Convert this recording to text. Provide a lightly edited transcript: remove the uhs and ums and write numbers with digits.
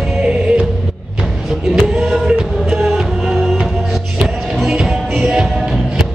And everyone dies tragically at the end.